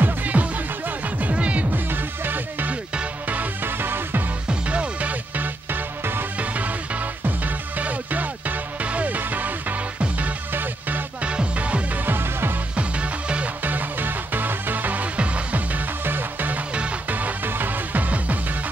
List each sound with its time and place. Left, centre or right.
0.0 s music: right
1.7 s music: right
2.7 s music: right
3.6 s music: right
4.5 s music: right
5.7 s music: right
7.2 s music: right
11.2 s music: right
12.1 s music: right
12.7 s music: right
13.7 s music: right